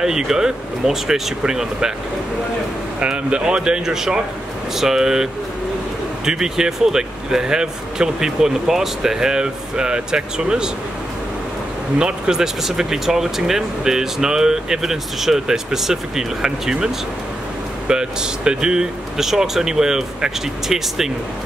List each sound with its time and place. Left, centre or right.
0.0 s speech: centre
3.0 s speech: centre
12.0 s speech: centre